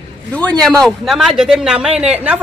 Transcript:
Dugu ɲɛmaaw, n'an m'a jateminɛ, a ma ɲi dɛ. N'a.